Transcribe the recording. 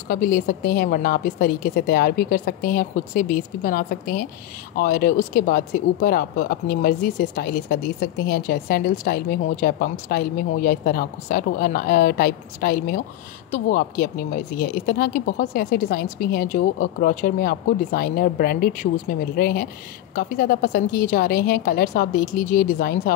का भी ले सकते हैं, वरना आप इस तरीके से तैयार भी कर सकते हैं, ख़ुद से बेस भी बना सकते हैं और उसके बाद से ऊपर आप अपनी मर्ज़ी से स्टाइल इसका दे सकते हैं, चाहे सैंडल स्टाइल में हो, चाहे पंप स्टाइल में हो या इस तरह खुस्सा टाइप स्टाइल में हो, तो वो आपकी अपनी मर्ज़ी है। इस तरह के बहुत से ऐसे डिज़ाइंस भी हैं जो क्रोचर में आपको designer branded shoes में मिल रहे हैं, काफ़ी ज़्यादा पसंद किए जा रहे हैं। कलर्स आप देख लीजिए, डिज़ाइंस आप।